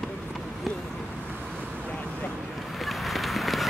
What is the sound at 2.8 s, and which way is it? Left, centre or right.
Run, centre.